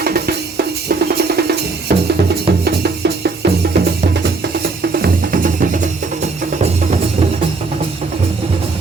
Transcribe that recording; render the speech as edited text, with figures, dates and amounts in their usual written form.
(no speech)